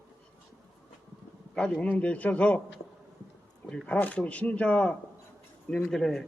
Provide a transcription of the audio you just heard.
까지 오는 데 있어서 우리 가락동 신자님들의